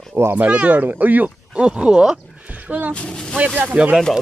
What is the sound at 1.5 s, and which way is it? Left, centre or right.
Speech, centre.